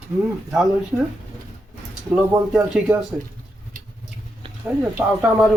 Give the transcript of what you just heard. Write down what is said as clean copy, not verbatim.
ঝাল হয়েছে, লবণ তেল ঠিক আছে। এই যে পাওটা আমার।